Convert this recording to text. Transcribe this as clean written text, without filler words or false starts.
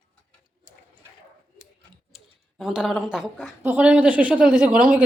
এখন তারা ওরকম থাকুক। পকোড়ার মধ্যে সরষে তেল দিছি, গরম হয়ে।